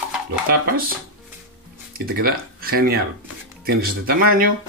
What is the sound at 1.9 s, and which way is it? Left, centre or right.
Speech, right.